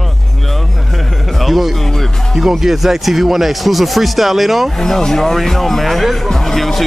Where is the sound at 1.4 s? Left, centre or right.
Centre.